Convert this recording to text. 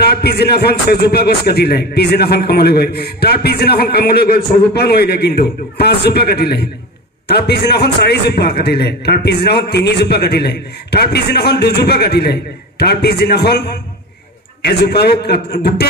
তাৰ পিছদিনাখন ছজোপা গছ কাটিলে। পিছদিনাখন কামলৈ গৈ, তাৰ পিছদিনাখন কামলৈ গ'ল, ছজোপা নোৱাৰিলে, কিন্তু পাঁচজোপা কাটিলে। তাৰ পিছদিনাখন চাৰিজোপা কাটিলে, তাৰ পিছদিনাখন তিনিজোপা কাটিলে, তাৰ পিছদিনাখন দুজোপা কাটিলে, তাৰ পিছদিনাখন এজোপাও গোটেই।